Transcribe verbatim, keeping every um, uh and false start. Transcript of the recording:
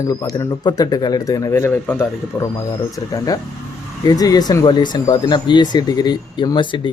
பார்த்தீங்கன்னா முப்பத்தெட்டு காலியிடத்துக்கான வேலை வாய்ப்பு வந்து அதிகபூர்வமாக அறிவிச்சிருக்காங்க. எஜுகேஷன் குவாலிஃபிகேஷன் பார்த்தீங்கன்னா BSc degree, MSc degree.